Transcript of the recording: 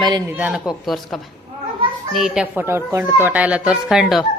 ಆಮೇಲೆ ನಿಧಾನಕ್ಕೆ ಹೋಗಿ ತೋರ್ಸ್ಕೊಬ, ನೀಟಾಗಿ ಫೋಟೋ ಹೊಡ್ಕೊಂಡು ತೋಟ ಎಲ್ಲ ತೋರಿಸ್ಕೊಂಡು.